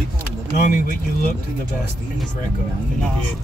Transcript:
No, I mean, but you looked the best in a Greco than you did.